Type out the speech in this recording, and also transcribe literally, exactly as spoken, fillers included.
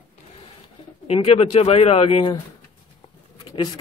इनके बच्चे बाहर आ गए हैं। इस।